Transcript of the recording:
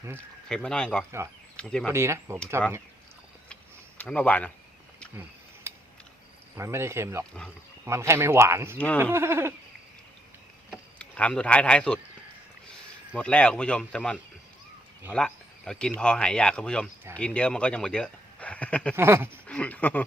เค็มไม่น้อยก่อน อ่ะ น้ำจิ้ม ก็ดีนะ ผมชอบอย่างเงี้ย น้ำหวานนะ มันไม่ได้เค็มหรอก มันแค่ไม่หวาน คำสุดท้ายท้ายสุด หมดแล้วคุณผู้ชมแซลมอนเอาละเรากินพอหายอยากคุณผู้ชม กินเยอะมันก็จะหมดเยอะ